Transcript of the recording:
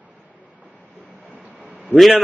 Read on.